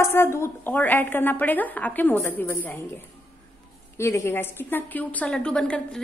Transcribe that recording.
सा दूध और ऐड करना पड़ेगा, आपके मोदक भी बन जाएंगे। ये देखिएगा कितना क्यूट सा लड्डू बनकर।